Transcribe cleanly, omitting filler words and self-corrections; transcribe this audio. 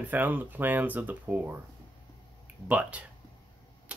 Confound the plans of the poor. But.